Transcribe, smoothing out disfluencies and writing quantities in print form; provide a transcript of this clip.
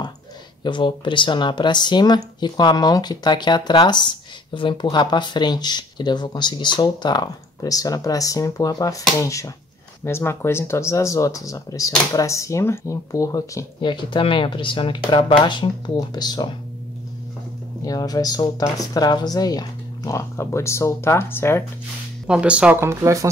Eu vou pressionar para cima e com a mão que tá aqui atrás, eu vou empurrar para frente, que daí eu vou conseguir soltar, ó. Pressiona para cima e empurra para frente, ó. Mesma coisa em todas as outras, ó. Pressiono para cima e empurro aqui. E aqui também, ó, pressiono aqui para baixo e empurro, pessoal. E ela vai soltar as travas aí, ó. Ó, acabou de soltar, certo? Bom, pessoal, como que vai funcionar?